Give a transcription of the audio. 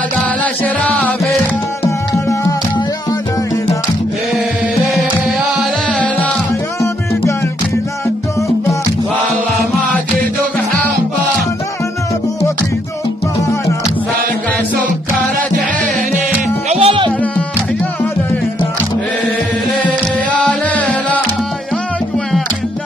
الأشرافي. يا ليلى والله ما تدق حبة، سرقة سكرة عيني. يا ولد. يا ليلى.